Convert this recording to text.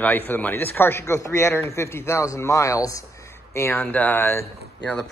Value for the money. This car should go 350,000 miles, and you know, the